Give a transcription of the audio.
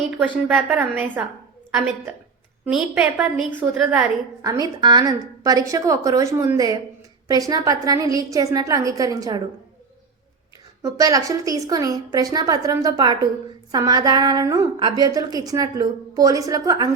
Neat question paper అమ్మేశా Amit. Neat paper leak సూత్రధారి అమిత్ ఆనంద్ పరీక్షకు ఒక్కరోజు ముందే ప్రశ్నాపత్రాన్ని లీక్ చేసినట్లు అంగీకరించాడు. 30 లక్షలు తీసుకుని ప్రశ్నాపత్రంతో పాటు సమాధానాలను అభ్యర్థులకు ఇచ్చినట్లు పోలీసులకు.